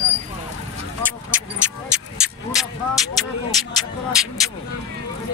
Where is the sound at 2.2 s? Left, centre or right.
Centre.